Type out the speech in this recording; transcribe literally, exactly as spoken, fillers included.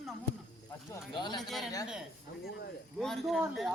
மூணுக்கே ரெண்டு.